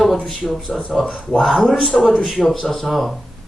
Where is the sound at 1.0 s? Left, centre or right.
Left.